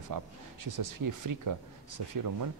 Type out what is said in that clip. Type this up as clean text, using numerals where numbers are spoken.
Fapt și să-ți fie frică să fii român.